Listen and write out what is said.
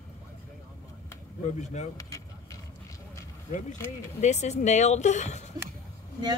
Rub his nose. Rub his head. This is Nelda.